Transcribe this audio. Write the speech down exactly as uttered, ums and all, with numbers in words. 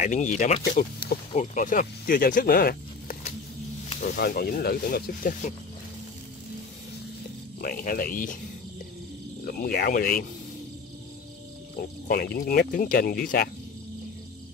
Đến gì ra mắt. Ôi, ôi, ôi, còn sao chưa chân sức nữa nè. Rồi thôi còn dính lử tưởng là sức chứ. Mày hả lị, lụm gạo mày liền. Con này dính mép cứng trên dưới xa.